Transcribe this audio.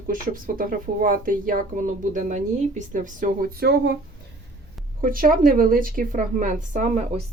Щоб сфотографувати, як воно буде на ній після всього цього. Хоча б невеличкий фрагмент саме ось.